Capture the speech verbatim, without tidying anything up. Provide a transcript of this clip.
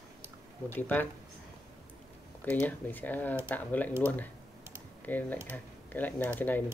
Multipath. Ok nhé, mình sẽ tạo cái lệnh luôn này. Cái lệnh cái lệnh nào trên này mình.